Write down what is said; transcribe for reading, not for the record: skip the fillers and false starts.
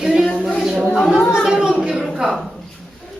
Юрій Анатолійович, а у нас подарунки в руках.